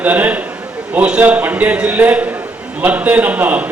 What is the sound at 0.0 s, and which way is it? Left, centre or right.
A man's voice, right.